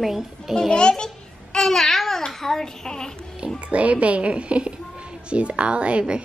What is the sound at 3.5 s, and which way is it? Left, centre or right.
A woman's voice, right.